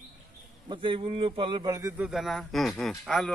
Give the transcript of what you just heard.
ಮತ್ತೆ ಈ ಹುಲ್ಲು ಪಲ್ಲು ಬೆಳೆದಿದ್ದು ದನ ಹಾಲು.